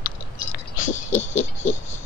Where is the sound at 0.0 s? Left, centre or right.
Left.